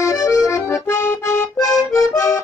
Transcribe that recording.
(no speech)